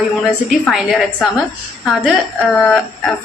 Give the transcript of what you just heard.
University final year exam. അത്.